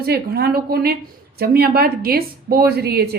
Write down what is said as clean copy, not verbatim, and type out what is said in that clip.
છે. ઘણા લોકોને જમ્યા બાદ ગેસ બહુ જ રહે છે.